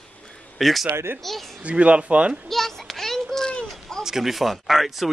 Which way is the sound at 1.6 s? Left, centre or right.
Right.